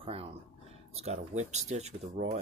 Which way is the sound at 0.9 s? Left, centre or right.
Right.